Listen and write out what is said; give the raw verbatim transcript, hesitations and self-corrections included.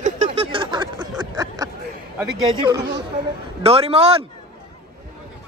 अभी gadget Doraemon.